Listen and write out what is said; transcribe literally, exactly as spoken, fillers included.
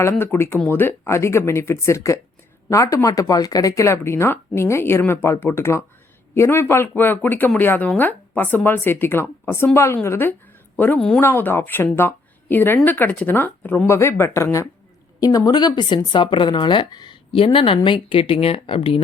கலந்து குடிக்கும் போது அதிக பெனிஃபிட்ஸ் இருக்குது. நாட்டு மாட்டு பால் கிடைக்கல அப்படின்னா நீங்கள் எருமை பால் போட்டுக்கலாம். எருமை பால் குடிக்க முடியாதவங்க பசும்பால் சேர்த்திக்கலாம். பசும்பாலுங்கிறது ஒரு மூணாவது ஆப்ஷன் தான். இது ரெண்டு கிடச்சிதுன்னா ரொம்பவே பெட்டருங்க. இந்த முருங்கை பிசின் சாப்பிட்றதுனால என்ன நன்மை கேட்டிங்க அப்படின்னா.